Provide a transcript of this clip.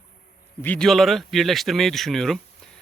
Videoları birleştirmeyi düşünüyorum.